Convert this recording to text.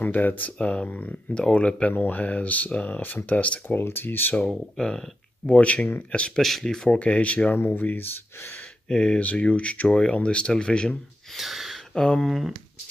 From that, the OLED panel has a fantastic quality, so watching especially 4K HDR movies is a huge joy on this television.